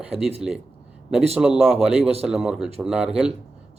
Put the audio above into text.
ஹதீஸிலே நபி ஸல்லல்லாஹு அலைஹி வஸல்லம் அவர்கள் சொன்னார்கள்,